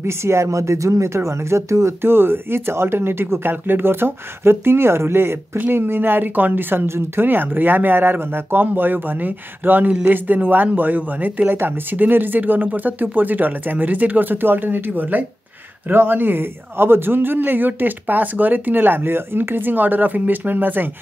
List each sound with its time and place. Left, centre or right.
0.0 s a man's voice: right